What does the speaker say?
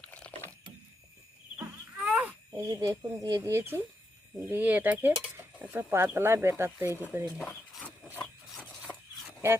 এই যে দেখুন দিয়ে দিয়েছি। দিয়ে এটাকে একটা পাতলা ব্যাটার তৈরি করে নিই। এক।